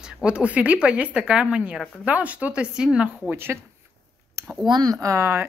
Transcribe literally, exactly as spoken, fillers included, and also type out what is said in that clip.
Вот у Филиппа есть такая манера. Когда он что-то сильно хочет, он э,